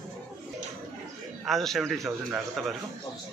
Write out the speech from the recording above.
आज 70,000 भएको तपाईँहरूको?